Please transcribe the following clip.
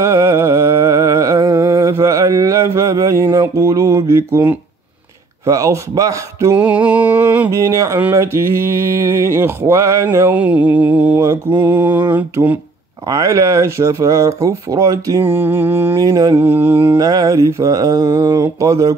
فألف بين قلوبكم فأصبحتم بنعمته إخوانا وكنتم على شفا حفرة من النار فأنقذكم.